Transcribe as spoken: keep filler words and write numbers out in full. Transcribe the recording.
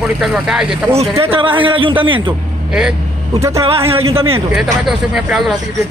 Limpiando la calle. Estamos ¿Usted trabaja en el ayuntamiento? ¿Eh? ¿Usted trabaja en el ayuntamiento? Directamente soy un empleado de la Secretaría.